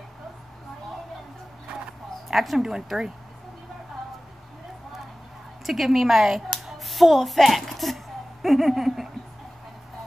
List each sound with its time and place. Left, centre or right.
2.2 s speech: centre
5.7 s speech: centre